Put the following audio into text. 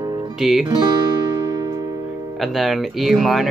D, and then E minor.